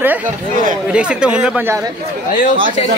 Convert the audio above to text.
तो देख सकते हो हुनर बाजार है।